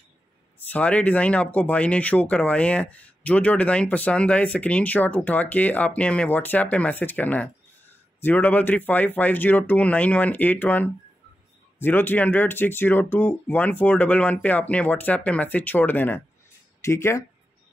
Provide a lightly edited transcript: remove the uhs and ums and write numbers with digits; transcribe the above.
सारे डिज़ाइन आपको भाई ने शो करवाए हैं। जो जो डिज़ाइन पसंद आए स्क्रीनशॉट उठा के आपने हमें व्हाट्सएप पे मैसेज करना है। 03355029181, 0300 6021411 पे आपने व्हाट्सएप पे मैसेज छोड़ देना है, ठीक है।